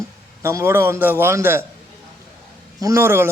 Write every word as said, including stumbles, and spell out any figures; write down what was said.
நம்மளோட வந்த வாழ்ந்த முன்னோர்களும்.